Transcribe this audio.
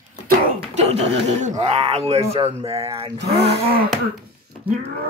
Ah, lizard man.